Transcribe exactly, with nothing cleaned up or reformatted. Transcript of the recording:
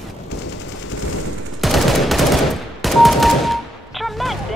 Tremendous.